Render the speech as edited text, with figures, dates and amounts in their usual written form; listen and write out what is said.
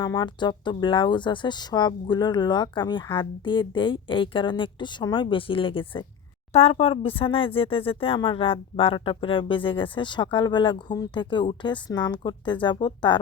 আমার যত ব্লাউজ আছে সবগুলোর লক আমি হাত দিয়ে দেই, এই কারণে একটু সময় বেশি লেগেছে। তারপর বিছানায় যেতে যেতে আমার রাত 12টা প্রায় বেজে গেছে। সকালবেলা ঘুম থেকে উঠে স্নান করতে যাব, তার।